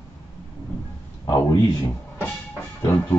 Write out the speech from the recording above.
A origem, tanto